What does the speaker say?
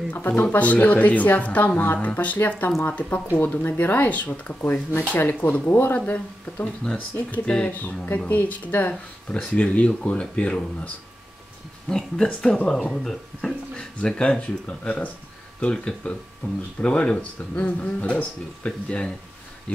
А потом пошли вот эти автоматы, пошли автоматы по коду. Набираешь вот какой вначале код города, потом 15 и кидаешь копеек, копеечки, да. Просверлил Коля первый у нас. Доставал, да. Заканчивает он, раз, только проваливаться там, раз, и подтянет.